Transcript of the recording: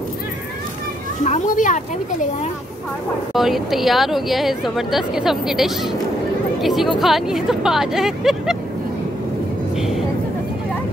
मामू अभी आटा भी चलेगा ना। और ये तैयार हो गया है ज़बरदस्त किस्म की डिश, किसी को खानी है तो आ जाए।